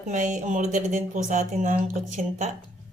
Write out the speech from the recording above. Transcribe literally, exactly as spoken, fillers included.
May umorder din po sa atin ng kutsinta.